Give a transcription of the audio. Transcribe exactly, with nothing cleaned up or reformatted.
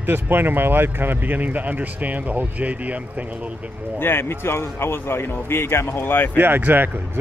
At this point in my life, kind of beginning to understand the whole J D M thing a little bit more. Yeah, me too. I was, I was uh, you know, a V eight guy my whole life. Yeah, exactly.